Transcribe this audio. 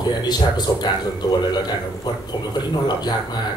อันนี้แชร์ประสบการณ์ส่วนตัวเลยแล้วกันผมเป็นคนที่นอนหลับยากมาก